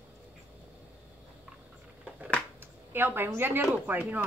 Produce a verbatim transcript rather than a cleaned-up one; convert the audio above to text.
เอวไปโรงเรียนเนี่ยลูกข่อยพี่น้อง